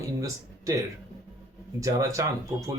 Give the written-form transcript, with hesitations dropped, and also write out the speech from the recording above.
ইনভেস্টের যারা চান পোর্টফোলিও।